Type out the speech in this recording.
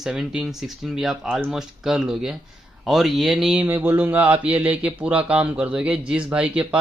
17, 16 भी आप ऑलमोस्ट कर लोगे। और ये नहीं मैं बोलूँगा आप ये लेके पूरा काम कर दोगे। जिस भाई के पास।